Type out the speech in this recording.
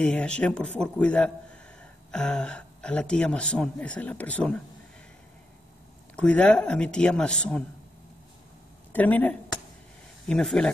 Dije: Hashem, por favor, cuida a la tía Mazón, esa es la persona. Cuida a mi tía Mazón. Terminé. Y me fui a la